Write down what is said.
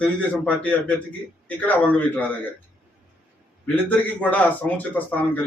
Telugu Desam party అభ్యర్థికి, ఇక్కడ వంగవీటి రాధా గారికి, వీళ్ళిద్దరికీ కూడా సముచిత స్థానం.